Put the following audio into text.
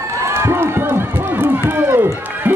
Here comes Pleasantville.